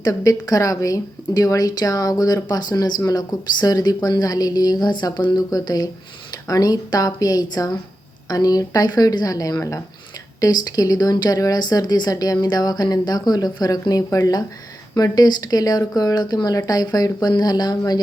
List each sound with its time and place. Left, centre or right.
0.0 s speech: left